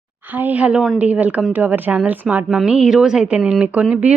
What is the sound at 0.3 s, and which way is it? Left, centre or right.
A woman's voice, right.